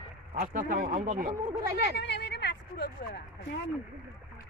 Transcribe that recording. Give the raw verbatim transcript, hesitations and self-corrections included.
আস্তে আস্তে আমরা না।